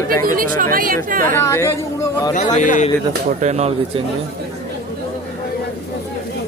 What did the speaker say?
जाएंगे, थोड़ा rest waste करेंगे और फिर इधर photo and all खींचेंगे।